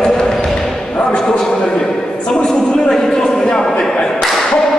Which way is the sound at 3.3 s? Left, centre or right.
Left.